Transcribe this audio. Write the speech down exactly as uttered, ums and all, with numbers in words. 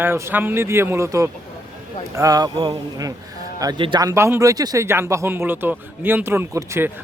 সামনে দিয়ে মূলত আহ, উম, যে যানবাহন রয়েছে সেই যানবাহন মূলত নিয়ন্ত্রণ করছে।